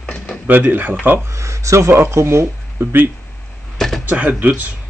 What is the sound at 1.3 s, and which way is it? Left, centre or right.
Speech, right.